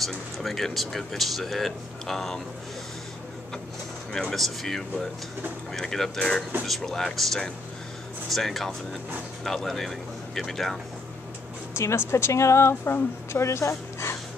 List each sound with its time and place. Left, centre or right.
0.0 s speech: centre
4.1 s speech: centre
11.7 s speech: left